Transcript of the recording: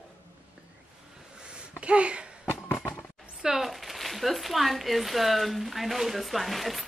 Okay. So this one is, I know this one. It's